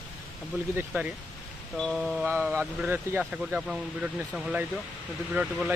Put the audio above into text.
ବୁଲିକି ଦେଖିପାରିବେ। ତ ଆଜି ଭିଡ଼ିଓରେ ଏତିକି। ଆଶା କରୁଛି ଆପଣଙ୍କୁ ଭିଡ଼ିଓଟି ନିଶ୍ଚୟ ଭଲ ଲାଗିଥିବ। ଯଦି ଭିଡ଼ିଓଟି ଭଲ।